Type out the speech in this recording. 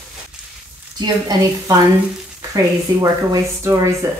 Do you have any fun, crazy Workaway stories that